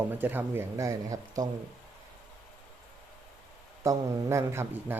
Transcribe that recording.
มันจะทำเหวี่ยงได้นะครับ ต้องนั่งทำอีกนาน